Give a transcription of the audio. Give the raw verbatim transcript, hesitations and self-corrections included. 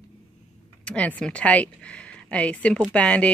And some tape, a simple bandage.